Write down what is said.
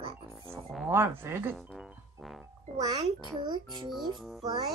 Four. Very good. 1, 2, 3, 4.